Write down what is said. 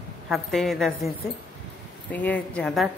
हफ्ते 10 दिन से, तो ये ज़्यादा।